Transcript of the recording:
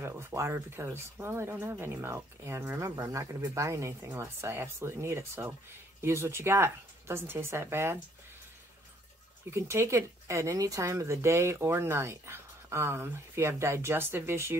It with water because, well, I don't have any milk. And remember, I'm not going to be buying anything unless I absolutely need it. So use what you got. Doesn't taste that bad. You can take it at any time of the day or night. If you have digestive issues,